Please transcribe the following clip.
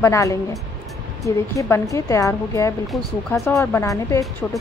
बना लेंगे। ये देखिए बन के तैयार हो गया है, बिल्कुल सूखा सा। और बनाने पे एक छोटे